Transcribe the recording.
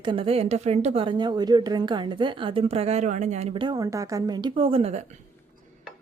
എന്റെ ഫ്രണ്ട് പറഞ്ഞ ഒരു ഡ്രിങ്കാണിത്. അതും പ്രകാരമാണ് ഞാനിവിടെ ഉണ്ടാക്കാൻ വേണ്ടി പോകുന്നത്.